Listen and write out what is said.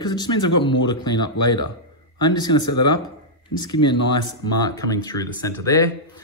Because it just means I've got more to clean up later. I'm just going to set that up and just give me a nice mark coming through the center there.